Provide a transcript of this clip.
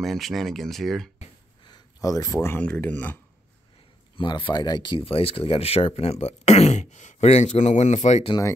Man shenanigans here. Other 400 in the modified IQ vise because I got to sharpen it. But who do you think's going to win the fight tonight?